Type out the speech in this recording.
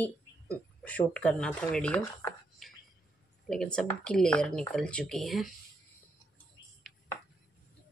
Shoot करना था video, लेकिन सबकी लेयर निकल चुकी है।